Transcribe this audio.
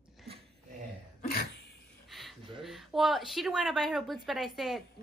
Yeah. Well, she didn't want to buy her boots, but I said,